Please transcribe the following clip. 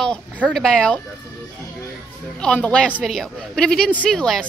Heard about on the last video. But if you didn't see the last